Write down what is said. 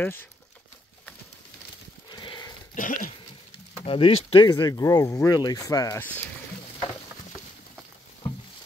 These things, they grow really fast.